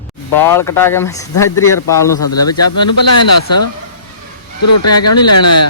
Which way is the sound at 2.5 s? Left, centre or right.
Left.